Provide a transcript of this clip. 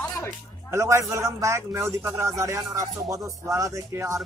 Hello guys, welcome back. मैं हूं दीपक राज आर्यन और आप सब बहुत बहुत स्वागत है KR।